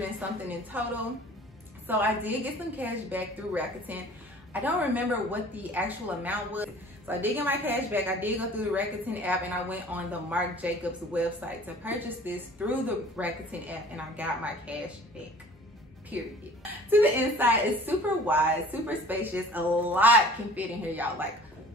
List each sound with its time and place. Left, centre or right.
0.7 s a woman's voice: centre
16.1 s a woman's voice: centre